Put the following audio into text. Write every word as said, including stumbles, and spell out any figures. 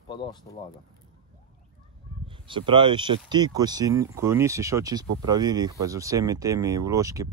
Pa dosti vlagati. Se pravi, še ti, ko si, ko nisi šel čisto po pravilih, pa z vsemi temi vložki.